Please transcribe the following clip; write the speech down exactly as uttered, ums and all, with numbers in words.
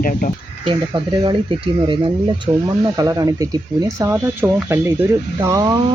കേട്ടോ. വേണ്ട, ഭദ്രകാളി തെറ്റി എന്ന് പറയും. നല്ല ചുമന്ന കളറാണ് ഈ തെറ്റിപ്പൂവിന്. സാധാ ചുവപ്പല്ല, ഇതൊരു ഡാ.